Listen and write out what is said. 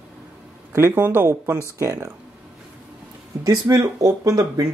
Click on the open scanner. This will open the